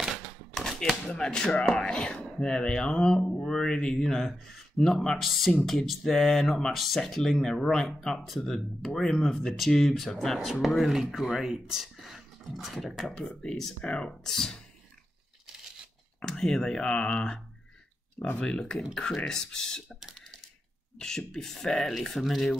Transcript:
give them a try. There they are, really, you know, not much sinkage there, not much settling. They're right up to the brim of the tube, so that's really great. Let's get a couple of these out. Here they are, lovely looking crisps. You should be fairly familiar